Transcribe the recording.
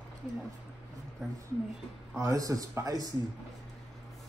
You have. Thanks. Yeah. Oh, this is spicy.